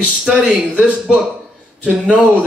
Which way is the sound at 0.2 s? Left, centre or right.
Centre.